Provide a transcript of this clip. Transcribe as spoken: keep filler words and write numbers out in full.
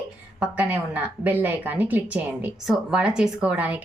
పక్కనే ఉన్న బెల్ ఐకాన్ని క్లిక్ చేయండి. సో వడ చేసుకోవడానికి.